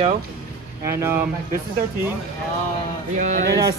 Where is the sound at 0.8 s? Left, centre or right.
Centre.